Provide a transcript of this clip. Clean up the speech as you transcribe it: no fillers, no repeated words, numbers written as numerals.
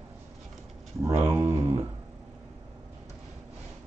Roan.